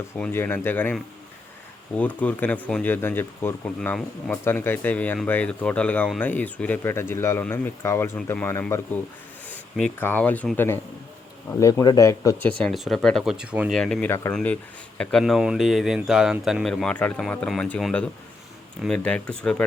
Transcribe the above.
Phone చేయండి, అంతేగాని ఊరికూరికనే phone చేయొద్దని చెప్పి కోరుకుంటున్నాము. మొత్తానికైతే ఇవి 85 టోటల్గా ఉన్నాయి. ఈ సూర్యాపేట జిల్లాలో ఉన్నాయి. మీకు కావాల్సి ఉంటే మా నెంబర్కు, మీకు కావాల్సి ఉంటేనే, లేకుంటే డైరెక్ట్ వచ్చేసేయండి. సూర్యాపేటకు వచ్చి ఫోన్ చేయండి. మీరు అక్కడ ఉండి ఎక్కడనో ఉండి ఇదెంత అదంతా అని మీరు మాట్లాడితే మాత్రం మంచిగా ఉండదు. మీరు డైరెక్ట్ సూర్యాపేట.